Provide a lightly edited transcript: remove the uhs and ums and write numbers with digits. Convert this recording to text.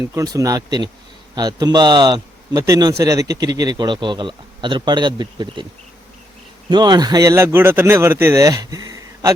ಅಂದ್ಕೊಂಡು ಸುಮ್ಮನೆ ಹಾಕ್ತೀನಿ. ತುಂಬ ಮತ್ತೆ ಇನ್ನೊಂದ್ಸರಿ ಅದಕ್ಕೆ ಕಿರಿಕಿರಿ ಕೊಡೋಕೆ ಹೋಗಲ್ಲ, ಅದ್ರ ಪಾಡ್ಗೆ ಅದು ಬಿಟ್ಬಿಡ್ತೀನಿ. ನೋಡೋಣ, ಎಲ್ಲ ಗೂಡ ಹತ್ರನೇ ಬರ್ತಿದೆ.